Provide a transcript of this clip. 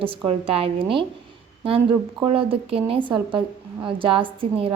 ಸೇರಿಸ್ಕೊಳ್ತಾ ಇದ್ದೀನಿ. ನಾನು ರುಬ್ಕೊಳ್ಳೋದಕ್ಕೇ ಸ್ವಲ್ಪ ಜಾಸ್ತಿ ನೀರು.